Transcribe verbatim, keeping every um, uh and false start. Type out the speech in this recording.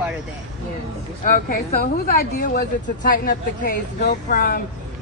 Part of that. Yes. Okay, so whose idea was it to tighten up the case, go from